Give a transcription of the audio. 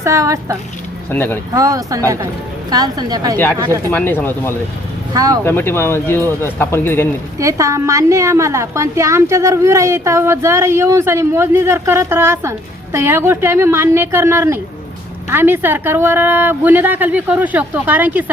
6 वाजता. संध्याकाळी? हो, संध्याकाळी, काल संध्याकाळी. ते अटी शर्ती मान्य आहे समजा तुम्हाला ते? हो. कमिटी जी स्थापन केली त्यांनी. ते मान्य आहे आम्हाला, पण ते आमच्या जर विरा येत जर येऊन आणि मोजणी जर करत राहसन तर ह्या गोष्टी आम्ही मान्य करणार नाही. आम्ही सरकारवर गुन्हे दाखल बी करू शकतो, कारण की.